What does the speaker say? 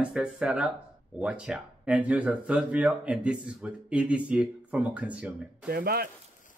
Once that's set up, watch out. And here's a third video, and this is with EDC from a concealment. Stand by.